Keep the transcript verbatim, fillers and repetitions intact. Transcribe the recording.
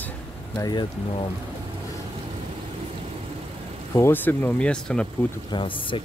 Na jednom posebnom mjestu na putu prema.